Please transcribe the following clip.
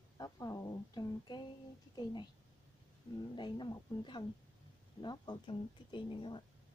Ốp vào trong cái cây này. Đây nó mọc lên cái thân, nó ốp vào trong cái cây này các bạn.